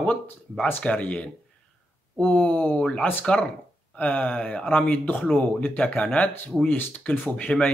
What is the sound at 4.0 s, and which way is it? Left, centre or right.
Speech, left.